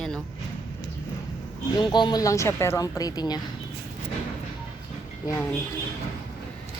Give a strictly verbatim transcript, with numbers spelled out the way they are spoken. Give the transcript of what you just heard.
Ayan, oh. Yung common lang siya pero ang pretty niya. Yan.